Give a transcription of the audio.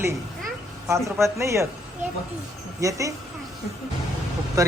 5 रुपयात नाही येत. येते. तर.